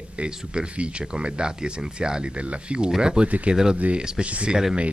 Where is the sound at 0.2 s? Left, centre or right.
Right.